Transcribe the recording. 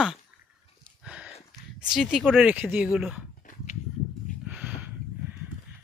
স্মৃতি করে রেখে দিই এগুলো।